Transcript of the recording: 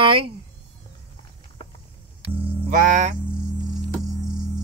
Và.